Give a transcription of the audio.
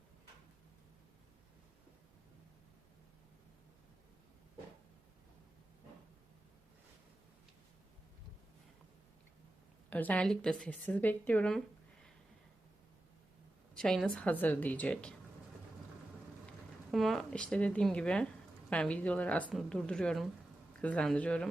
Özellikle sessiz bekliyorum. Çayınız hazır diyecek. Ama işte dediğim gibi ben videoları aslında durduruyorum, hızlandırıyorum.